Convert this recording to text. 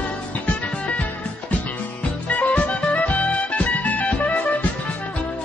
(no speech)